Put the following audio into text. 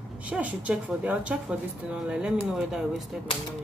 Sure, I should check for the. I'll check for this thing online. Let me know whether I wasted my money.